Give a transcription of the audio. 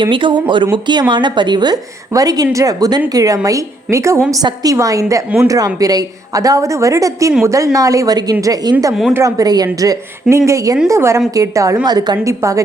மிகவும் ஒரு முக்கியமான பதிவு. வருகின்ற புதன்கிழமை மிகவும் சக்தி வாய்ந்த மூன்றாம் பிறை, அதாவது வருடத்தின் முதல் நாளே வருகின்ற இந்த மூன்றாம் பிறை அன்று நீங்க எந்த வரம் கேட்டாலும் அது கண்டிப்பாக